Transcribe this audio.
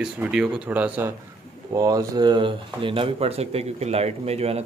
इस वीडियो को थोड़ा सा पॉज लेना भी पड़ सकता है क्योंकि लाइट में जो है ना।